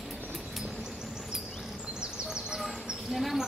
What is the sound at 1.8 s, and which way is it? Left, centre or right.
Duck, centre.